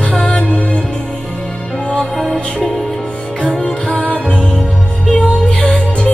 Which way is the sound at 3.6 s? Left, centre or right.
Left.